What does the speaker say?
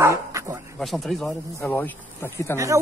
Agora. Agora são 3 horas, né? O relógio aqui tá no...